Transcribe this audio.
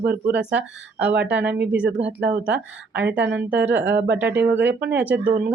भरपूर असा वाटाणा मी भिजत घातला होता आणि त्यानंतर बटाटे वगैरे पण याच्यात दोन.